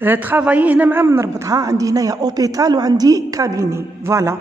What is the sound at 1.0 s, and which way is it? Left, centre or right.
Speech, right.